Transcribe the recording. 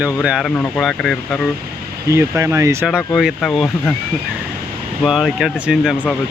ಒಬ್ರು ಯಾರು ನೋಡ್ಕೊಳಕ್ರ ಇರ್ತಾರು. ಈಗ ಇತ್ತಾಗ ನಾ ಈಶಾಡಕ್ಕೆ ಹೋಗಿ ಇತ್ತಾಗ ಹೋದ ಭಾಳ ಕೆಟ್ಟ ಚಿಂತೆ ಅನ್ಸತೈತಿ.